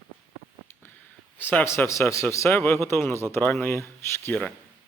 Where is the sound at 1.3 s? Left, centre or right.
Left.